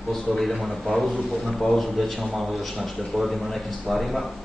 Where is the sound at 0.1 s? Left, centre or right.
Centre.